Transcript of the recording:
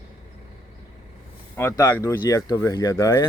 Отак, друзі, як то виглядає.